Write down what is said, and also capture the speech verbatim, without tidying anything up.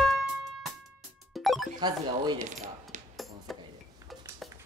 数が多いですか、この世界で。